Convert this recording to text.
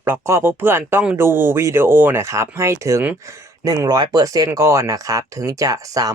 แล้วก็เพื่อนๆต้องดูวิดีโอนะครับให้ถึง 100%ก่อนนะครับ ถึงจะสา